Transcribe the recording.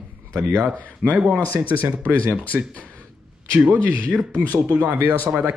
tá ligado? Não é igual na 160, por exemplo, que você tirou de giro, pum, soltou de uma vez, ela só vai dar.